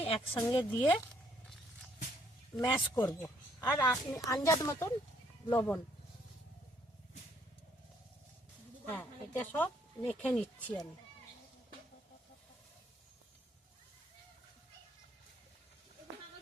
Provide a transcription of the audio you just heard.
একসঙ্গে দিয়ে ম্যাশ করব। আর আন্দাজ মতন লবণ। হ্যাঁ, এটা সব মেখে নিচ্ছি আমি।